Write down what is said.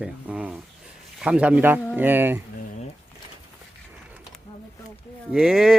감사합니다. 예. 네. 다음에 또 올게요. 예.